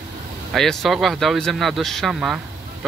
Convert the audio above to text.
Aí é só aguardar o examinador chamar.